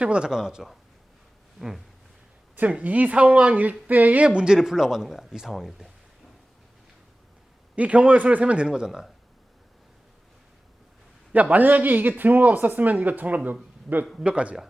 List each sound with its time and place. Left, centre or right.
0.0 s speech: centre
1.5 s a sound: centre
2.6 s a woman's voice: right; by 5.9 s centre
7.8 s a woman's voice: right
11.3 s a woman's voice: right